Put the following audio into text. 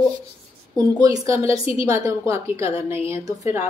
उनको इसका मतलब सीधी बात है, उनको आपकी कदर नहीं है, तो फिर आप।